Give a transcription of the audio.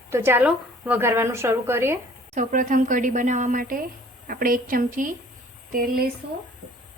તો ચાલો વઘારવાનું શરૂ કરીએ. સૌપ્રથમ કઢી બનાવવા માટે આપણે 1 ચમચી તેલ લઈશું.